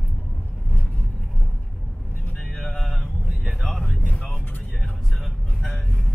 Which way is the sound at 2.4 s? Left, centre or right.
Centre.